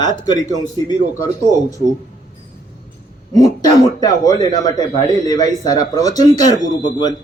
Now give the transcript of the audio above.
વાત કરી કે હું શિબિરો કરતો હોઉં છું, મોટા મોટા હોલ એના માટે ભાડે લેવાય, સારા પ્રવચનકાર ગુરુ ભગવાન.